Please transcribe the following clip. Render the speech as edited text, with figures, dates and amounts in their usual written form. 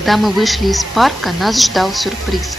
Когда мы вышли из парка, нас ждал сюрприз.